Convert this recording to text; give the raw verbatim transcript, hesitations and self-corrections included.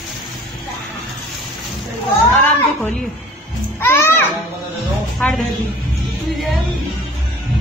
आराम से खोलिए। हट दे।